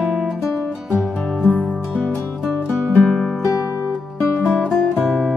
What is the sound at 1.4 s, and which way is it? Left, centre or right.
Music, left.